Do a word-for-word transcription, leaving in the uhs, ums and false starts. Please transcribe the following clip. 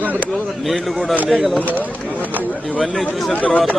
నీళ్లు కూడా లేవు. ఇవన్నీ చూసిన తర్వాత.